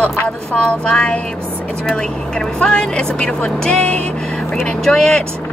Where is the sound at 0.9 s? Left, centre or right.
Left.